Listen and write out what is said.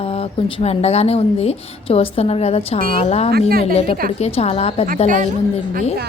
కొంచెం ఎండగానే ఉంది. చూస్తున్నారు కదా, చాలా మేము వెళ్ళేటప్పటికే చాలా పెద్ద లైన్ ఉందండి.